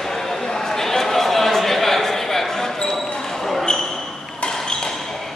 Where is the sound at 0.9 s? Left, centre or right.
Centre.